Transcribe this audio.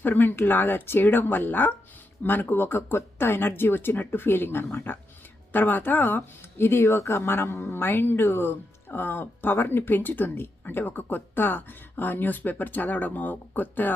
Experiment లాగా చేయడం వల్ల మనకు ఒక కొత్త ఎనర్జీ వచ్చినట్టు ఫీలింగ్ అనమాట. తర్వాత ఇది ఒక మన మైండ్ పవర్ని పెంచుతుంది. అంటే ఒక కొత్త న్యూస్ పేపర్ చదవడము, కొత్త.